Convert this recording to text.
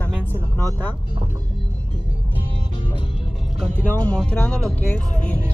También se los nota. Bueno, continuamos mostrando lo que es el